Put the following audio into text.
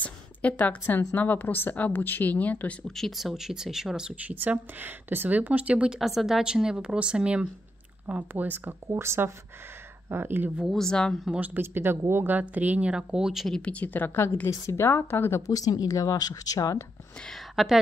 Это акцент на вопросы обучения, то есть учиться, учиться, еще раз учиться. То есть вы можете быть озадачены вопросами поиска курсов или вуза, может быть, педагога, тренера, коуча, репетитора, как для себя, так, допустим, и для ваших чад. Опять